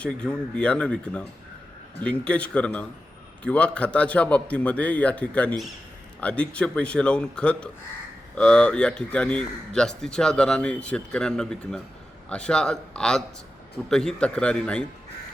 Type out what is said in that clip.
घेऊन बियाणं विकणं, लिंकेज करणं किंवा खताच्या बाबतीमध्ये या ठिकाणी अधिकचे पैसे लावून खत या ठिकाणी जास्तीच्या दराने शेतकऱ्यांना विकणं, अशा आज कुठंही तक्रारी नाहीत.